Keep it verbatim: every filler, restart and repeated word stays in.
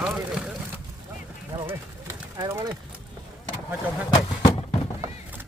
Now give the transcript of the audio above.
อย่าลงเลย ไอ้ลงมาเลย มาจมข้างใต้